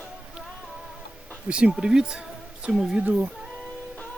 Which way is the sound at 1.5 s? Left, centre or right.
Right.